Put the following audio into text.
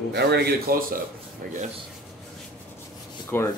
Now we're going to get a close-up, I guess. The corner.